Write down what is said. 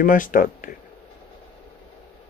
ましたって。